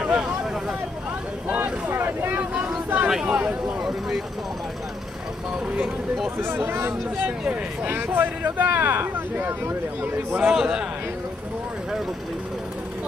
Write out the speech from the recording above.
He pointed him out. We saw that. Terrible police.